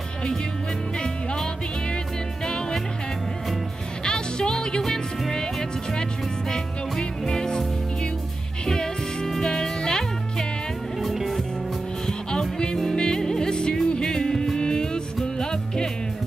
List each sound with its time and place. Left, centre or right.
1.0 s music: left
4.0 s music: left
11.0 s music: centre
12.1 s music: left